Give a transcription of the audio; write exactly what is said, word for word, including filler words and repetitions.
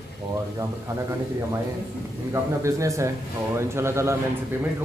और यहाँ पर खाना खाने के लिए हम आए हैं। इनका अपना बिज़नेस है और इंशाअल्लाह ताला मैं इनसे पेमेंट।